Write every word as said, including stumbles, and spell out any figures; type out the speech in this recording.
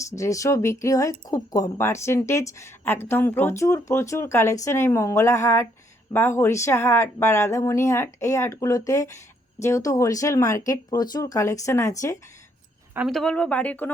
ড্রেসও বিক্রি হয় খুব কম, পার্সেন্টেজ একদম। প্রচুর প্রচুর কালেকশন এই মঙ্গলা হাট বা হরিশা হাট বা রাধামণি হাট, এই হাটগুলোতে যেহেতু হোলসেল মার্কেট, প্রচুর কালেকশান আছে। আমি তো বলবো বাড়ির কোনো।